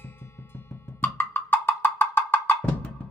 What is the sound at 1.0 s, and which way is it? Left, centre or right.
Music, left.